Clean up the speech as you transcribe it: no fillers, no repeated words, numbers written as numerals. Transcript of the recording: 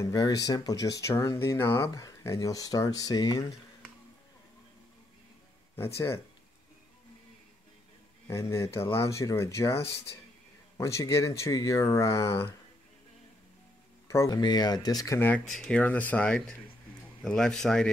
And very simple, just turn the knob and you'll start seeing. That's it. And it allows you to adjust. Once you get into your program, let me disconnect here on the side. The left side.